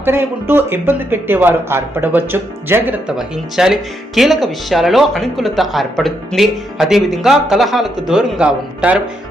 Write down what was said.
పక్కనే ఉంటూ ఇబ్బంది పెట్టేవారు ఏర్పడవచ్చు. జాగ్రత్త వహించాలి. కీలక విషయాలలో అనుకూలత ఏర్పడుతుంది. అదేవిధంగా కలహాలకు దూరంగా ఉంటారు.